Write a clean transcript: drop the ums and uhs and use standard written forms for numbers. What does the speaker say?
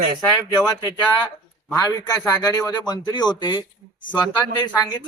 साहेब जेव्हा त्याच्या महाविकास आघाडीमध्ये मंत्री होते, स्वतः ते सांगितलं.